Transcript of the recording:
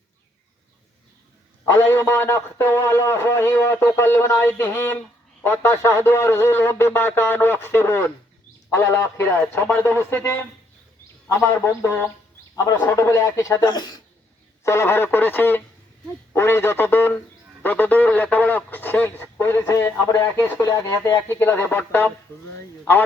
আলাইমা নাখতু আলা আফওয়াহি ওয়া তুকাল্লিমুনা আইদিহিম ওয়া তাশহাদু আরজুলুহুম বিমা কানু ইয়াকসিবুন। আলাল আখিরাত। সম্মানিত উপস্থিতি, আমার বন্ধু, আমরা ছোটবেলায় একই সাথে চলাফেরা করেছি। উনি যতদূর লেখাপড়া করেছে, আমরা একই স্কুলে একই সাথে একই ক্লাসে পড়তাম। আমার।